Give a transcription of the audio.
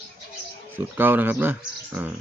สูตรเก่านะครับนะ